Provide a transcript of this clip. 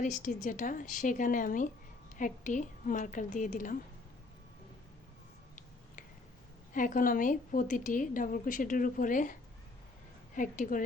Stitch যেটা, সেখানে আমি একটি মার্কার দিয়ে দিলাম। এখন আমি প্রতিটি ডাবল ক্রোশেটের উপরে একটি করে।